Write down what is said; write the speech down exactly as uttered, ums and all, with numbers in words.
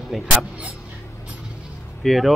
นี่ครับ ฟิโด